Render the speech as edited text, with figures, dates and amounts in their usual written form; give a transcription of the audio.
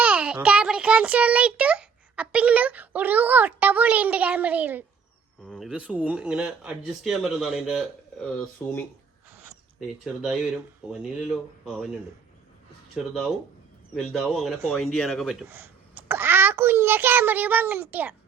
Camera കാണിച്ചല്ലായിട്ട് അപ്പൊ ഇങ്ങനെ ഒരു ഓട്ട പൊളിയുണ്ട് ക്യാമറയിൽ. ഇത് സൂം ഇങ്ങനെ അഡ്ജസ്റ്റ് ചെയ്യാൻ പറ്റുന്നതാണ് ഇതിന്റെ സൂമിങ്. ചെറുതായി വരും. വന്നില്ലല്ലോ. ആ, വന്നുണ്ട്. ചെറുതാവും വലുതാവും, അങ്ങനെ പോയിന്റ് ചെയ്യാനൊക്കെ പറ്റും. ആ കുഞ്ഞ ക്യാമറയും അങ്ങനത്തെയാ.